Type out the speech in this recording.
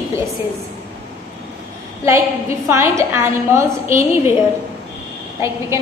Places. Like we find animals anywhere. Like we can